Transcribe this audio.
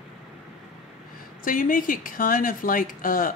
So you make it kind of like a